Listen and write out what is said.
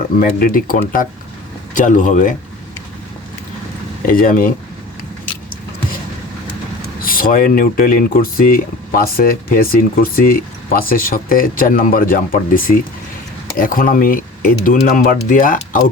Magnetic contact চালু হবে। এই যে আমি 6 নিউট্রাল ইন করছি, 5-এ ফেস ইন করছি, 5-এর সাথে 4 নাম্বার জাম্পার দিছি। এখন আমি এই 2 নাম্বার দিয়া আউট।